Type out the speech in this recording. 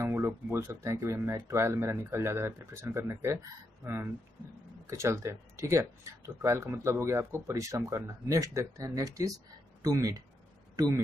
वो लोग बोल सकते हैं कि भाई मैं ट्वायल मेरा निकल जाता है प्रिपरेशन करने के चलते, ठीक है। तो ट्वायल का मतलब हो गया आपको परिश्रम करना। नेक्स्ट देखते हैं, next is tumid.